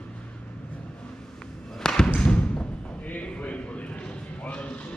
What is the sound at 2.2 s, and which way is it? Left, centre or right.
Thump, centre.